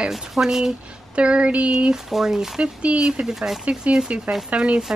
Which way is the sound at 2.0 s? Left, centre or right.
Centre.